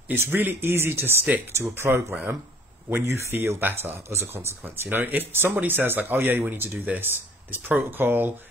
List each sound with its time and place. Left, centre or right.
0.1 s speech: right